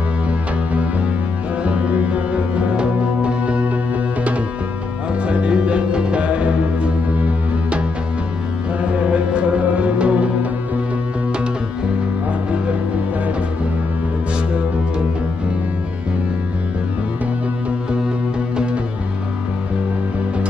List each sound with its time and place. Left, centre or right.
1.7 s music: right
8.9 s music: right